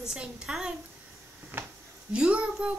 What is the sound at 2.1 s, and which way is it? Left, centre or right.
Speech, centre.